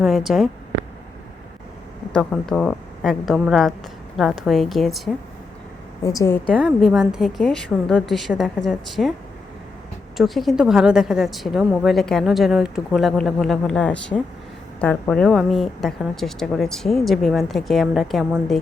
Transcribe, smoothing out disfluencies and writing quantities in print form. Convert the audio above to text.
হয়ে যায়। তখন তো একদম রাত রাত হয়ে গিয়েছে। এই যে এটা বিমান থেকে সুন্দর দৃশ্য দেখা যাচ্ছে। চোখে কিন্তু ভালো দেখা যাচ্ছিল, মোবাইলে কেন যেন একটু ঘোলা ঘোলা ঘোলা ঘোলা আসে। তারপরেও আমি দেখানোর চেষ্টা করেছি যে বিমান থেকে আমরা কেমন।